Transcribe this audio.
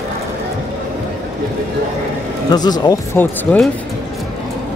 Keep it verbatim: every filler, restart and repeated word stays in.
Das ist auch V zwölf.